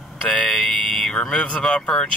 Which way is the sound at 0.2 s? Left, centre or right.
Left.